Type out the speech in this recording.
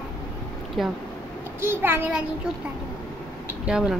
क्या चीज बनाने वाली? चुप। क्या बनाना?